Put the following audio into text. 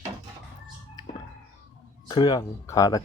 เครื่องข่าตะ